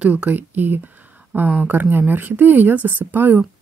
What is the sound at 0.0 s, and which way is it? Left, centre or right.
Speech, right.